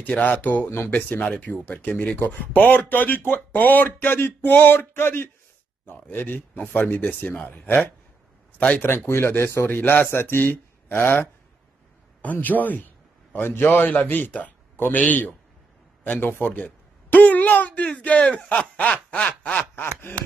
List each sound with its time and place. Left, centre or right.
0.0 s a man's voice: left
5.9 s speech: left
7.0 s a man's voice: left
8.8 s speech: left
9.8 s a man's voice: left